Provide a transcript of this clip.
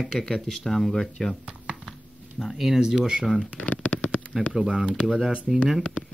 Mac-eket is támogatja. Na, én ezt gyorsan megpróbálom kivadászni innen.